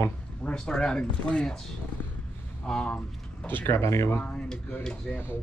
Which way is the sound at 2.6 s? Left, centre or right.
Centre.